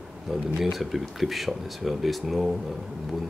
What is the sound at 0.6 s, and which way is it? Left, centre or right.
Speech, centre.